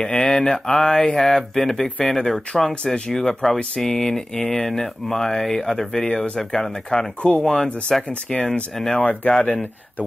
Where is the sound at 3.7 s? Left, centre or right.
Centre.